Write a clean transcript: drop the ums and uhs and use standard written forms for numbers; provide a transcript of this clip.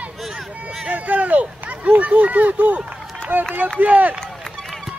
Bien, cáralo. Tú, tú, tú, tú. ¡Muévete, Jean-Pierre!